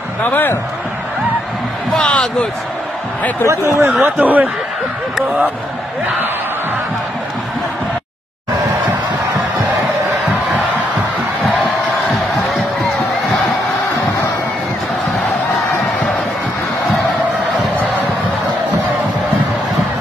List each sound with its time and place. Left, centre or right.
0.2 s a man's voice: left
2.0 s speech: centre
3.4 s speech: right
4.0 s speech: right